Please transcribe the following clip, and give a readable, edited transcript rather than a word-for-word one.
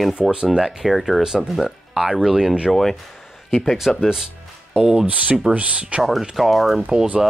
Reinforcing that character is something that I really enjoy. He picks up this old supercharged car and pulls up.